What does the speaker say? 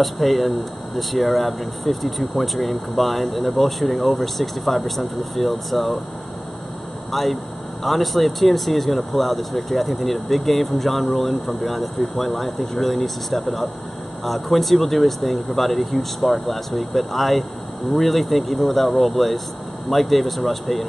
Russ Payton this year are averaging 52 points a game combined, and they're both shooting over 65% from the field. So I honestly, if TMC is going to pull out this victory, I think they need a big game from John Ruhlin from behind the three-point line. I think he really needs to step it up. Quincy will do his thing. He provided a huge spark last week, but I really think even without Robles, Mike Davis and Russ Payton